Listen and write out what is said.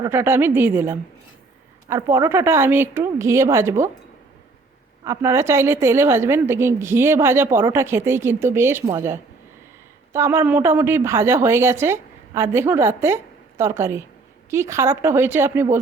পরোটাটা আমি দিয়ে দিলাম। আর পরোটাটা আমি একটু ঘিয়ে ভাজবো। আপনারা চাইলে তেলে ভাজবেন, দেখুন ঘিয়ে ভাজা পরোটা খেতেই কিন্তু বেশ মজা। তো আমার মোটামুটি ভাজা হয়ে গেছে। আর দেখুন রাতে তরকারি কি খারাপটা হয়েছে আপনি বল।